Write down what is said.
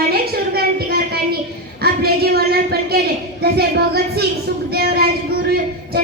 अनेक शूर क्रांतिकारकांनी आपले जीवन अर्पण केले, जसे भगतसिंग, सुखदेव, राजगुरू.